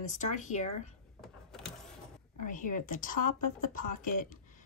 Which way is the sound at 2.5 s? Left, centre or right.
Left.